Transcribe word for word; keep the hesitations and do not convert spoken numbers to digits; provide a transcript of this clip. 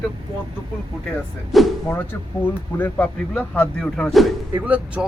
একটা পদ্ম ফুল ফুটে আছে, মনে হচ্ছে ফুল, ফুলের পাপড়িগুলো হাত দিয়ে ওঠানো যাবে। এগুলো।